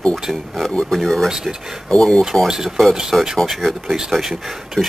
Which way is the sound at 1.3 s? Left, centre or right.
Centre.